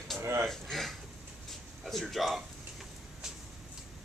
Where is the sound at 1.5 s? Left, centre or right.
Centre.